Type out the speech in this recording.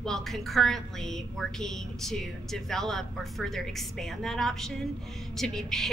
While concurrently working to develop or further expand that option to be